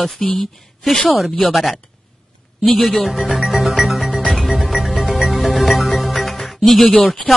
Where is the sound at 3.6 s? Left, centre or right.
Centre.